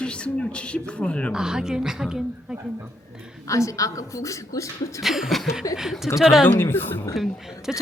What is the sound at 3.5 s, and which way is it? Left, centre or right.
Speech, left.